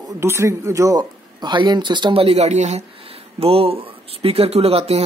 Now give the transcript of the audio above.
दूसरी जो high and system वाली गाड़ियां हैं वो स्पीकर क्यों लगाते हैं।